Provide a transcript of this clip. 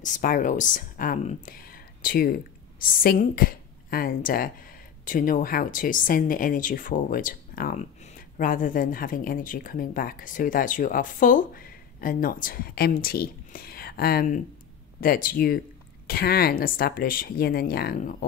spirals to sync and to know how to send the energy forward rather than having energy coming back, so that you are full and not empty, that you can establish yin and yang.